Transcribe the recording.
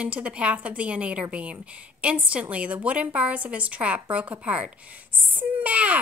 Into the path of the Inator beam. Instantly, the wooden bars of his trap broke apart. Smash!